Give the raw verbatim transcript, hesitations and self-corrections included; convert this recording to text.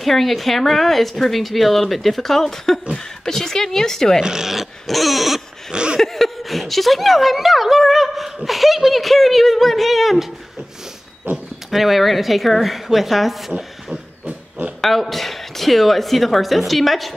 Carrying a camera is proving to be a little bit difficult, but she's getting used to it. She's like, no, I'm not, Laura. I hate when you carry me with one hand. Anyway, we're gonna take her with us out to see the horses. She much